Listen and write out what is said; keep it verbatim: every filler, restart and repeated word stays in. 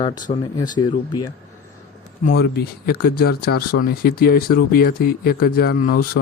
આઠસો ને એંસી રૂપિયા. મોરબી એક હજાર ચારસો ને સિત્યાવીસ રૂપિયાથી એક હજાર નવસો.